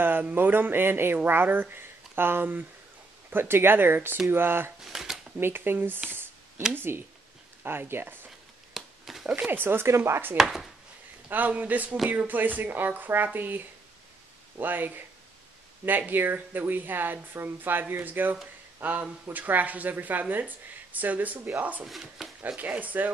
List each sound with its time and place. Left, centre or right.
0.0 s a woman's voice: right
4.8 s speech: centre
5.4 s a woman's voice: right
8.7 s a sound: centre
9.3 s a woman's voice: right
10.3 s speech: centre
11.2 s a woman's voice: right
21.8 s speech: centre
22.6 s speech: right